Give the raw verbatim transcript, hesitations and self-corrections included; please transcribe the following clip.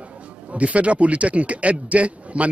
The Federal Polytechnic Ede.